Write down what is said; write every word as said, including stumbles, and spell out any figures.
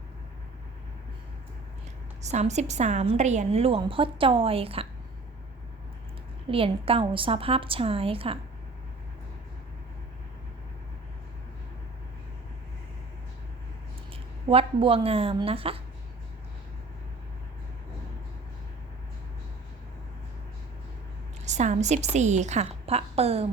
สามสิบสาม เหรียญหลวงพ่อจอยค่ะ เหรียญเก่าสภาพใช้ค่ะ วัดบัวงามนะคะ สามสิบสี่ ค่ะ พระเปิม